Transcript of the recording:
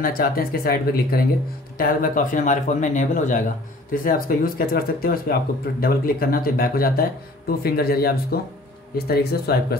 चाहते हैं इसके साइड पे क्लिक करेंगे तो talk back option हमारे फ़ोन में इनेबल हो जाएगा। तो इसे आप इसका यूज़ कैसे कर सकते हो, इस पर आपको डबल क्लिक करना है तो बैक हो जाता है। टू फिंगर जरिए आप इसको इस तरीके से स्वाइप कर।